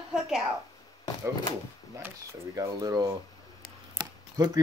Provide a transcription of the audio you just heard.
Hook out. Oh, nice. So we got a little hook.